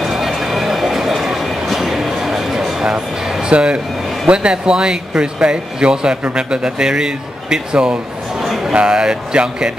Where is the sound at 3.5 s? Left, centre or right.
Centre.